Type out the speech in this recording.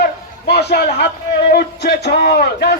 মশাল হাতে উঠছে ঝড়।